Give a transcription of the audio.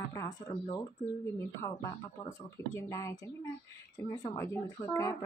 ប្រើឱសថរំលោភគឺវាមានផលវិបាកប៉ះពាល់ដល់សុខភាពយើងដែរអញ្ចឹងណា។ អញ្ចឹងសូមឲ្យយើងទៅធ្វើការ។